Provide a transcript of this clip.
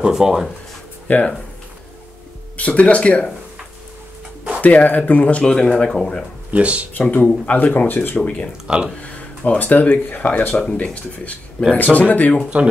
På i forvejen. Ja. Så det, der sker, det er, at du nu har slået den her rekord her. Yes. Som du aldrig kommer til at slå igen. Aldrig. Og stadigvæk har jeg så den længste fisk. Men ja, altså, sådan er det jo. Sådan.